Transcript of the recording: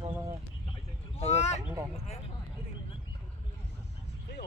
啦，睇個感覺。